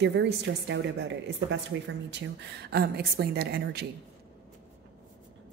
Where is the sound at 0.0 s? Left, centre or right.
Right.